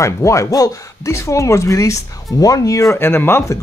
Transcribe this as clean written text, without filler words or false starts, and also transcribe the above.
Why? Well, this phone was released 1 year and a month ago.